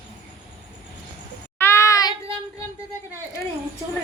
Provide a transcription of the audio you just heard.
আয়।